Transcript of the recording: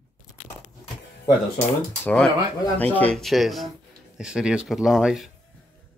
Well done, Simon. It's all right. All right, well done, Thank you. Cheers. This video's called Live.